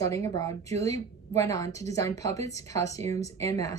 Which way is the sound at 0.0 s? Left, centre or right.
Centre.